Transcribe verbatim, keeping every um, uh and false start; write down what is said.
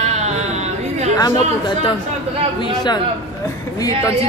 Un mot pour ta tante. Oui, chante. Oui, tantine.